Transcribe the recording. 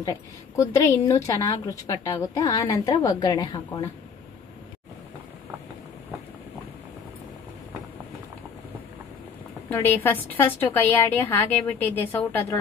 ಕುದ್ರೆ ಇನ್ನೂ ಚೆನ್ನಾಗಿ ರುಚಿಕಟ್ಟಾಗುತ್ತೆ. ಆ ನಂತರ ಒಗ್ಗರಣೆ ಹಾಕೋಣ. ನೋಡಿ, ಫಸ್ಟು ಕೈಯಾಡಿ ಹಾಗೆ ಬಿಟ್ಟಿದ್ದೆ ಸೌಟ್.